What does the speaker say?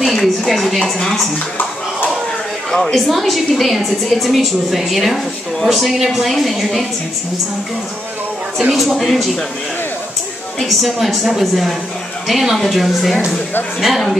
Please, you guys are dancing awesome. As long as you can dance, it's a mutual thing, you know? We're singing and playing and you're dancing, so it's all good. It's a mutual energy. Thank you so much. That was Dan on the drums there, Matt on